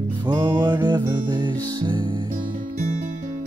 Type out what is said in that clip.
For whatever they say.